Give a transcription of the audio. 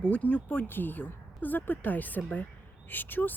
Будню подію. Запитай себе, що